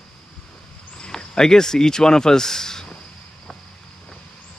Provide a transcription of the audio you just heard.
I guess each one of us